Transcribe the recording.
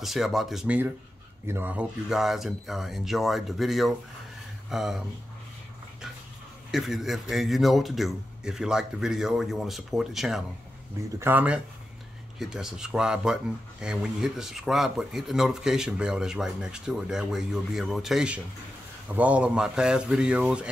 To say about this meter. You know, I hope you guys enjoyed the video. If you know what to do, if you like the video or you want to support the channel, leave the comment, hit that subscribe button, and when you hit the subscribe button, hit the notification bell that's right next to it. That way you'll be in rotation of all of my past videos.